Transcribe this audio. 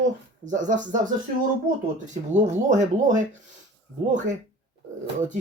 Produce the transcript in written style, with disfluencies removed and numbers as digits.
За всю його роботу, от всі влоги, блоги, блохи, оті.